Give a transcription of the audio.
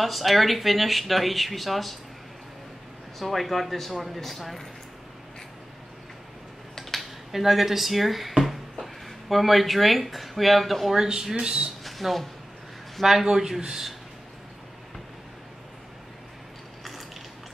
I already finished the HP sauce, so I got this one this time. And Nugget is here. For my drink, we have the orange juice. No, mango juice.